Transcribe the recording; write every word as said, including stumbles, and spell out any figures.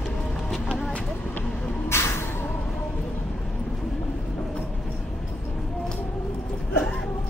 (no speech)